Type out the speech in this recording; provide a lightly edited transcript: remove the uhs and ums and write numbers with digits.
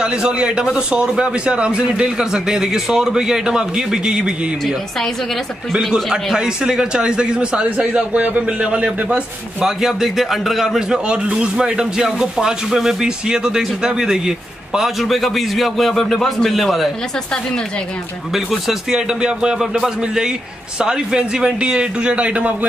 40 वाली आइटम है तो 100 रुपए आप इसे आराम से रिटेल कर सकते हैं। देखिए 100 रुपए की आइटम आपकी बिकेगी बिकेगी भैया। साइज वगैरह सब कुछ बिल्कुल 28 से लेकर 40 तक इसमें सारे साइज आपको यहाँ पे मिलने वाले हैं अपने पास। बाकी आप देखते हैं अंडरगारमेंट्स में और लूज में आइटम चाहिए आपको 5 रुपए में पीस चाहिए तो देख सकते हैं आप, ये देखिए 5 रुपए का पीस भी आपको यहाँ पे अपने पास मिलने वाला है। मतलब सस्ता भी मिल जाएगा यहाँ पे। बिल्कुल सस्ती आइटम भी आपको यहाँ पे अपने पास मिल जाएगी। सारी fancy fancy A to Z item आपको।